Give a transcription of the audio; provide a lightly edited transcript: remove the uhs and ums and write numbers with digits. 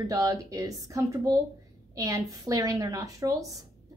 Your dog is comfortable and flaring their nostrils.